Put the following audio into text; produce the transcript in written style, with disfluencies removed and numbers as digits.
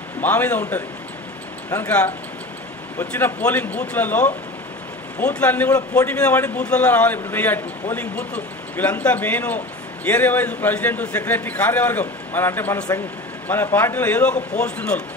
మా మీద ఉంటుంది. కనుక వచ్చిన పోలింగ్ బూత్లలో బూత్లు అన్నీ కూడా పోటీ మీద పడి బూత్లలో రావాలి. ఇప్పుడు majority polling booth వీళ్ళంతా main area wise president, secretary, కార్యవర్గం మన అంటే మన పార్టీలో ఏదో ఒక పోస్ట్ ఉన్న వాళ్ళు.